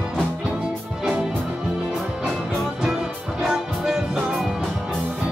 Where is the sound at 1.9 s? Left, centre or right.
Centre.